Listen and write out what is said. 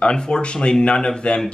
Unfortunately, none of them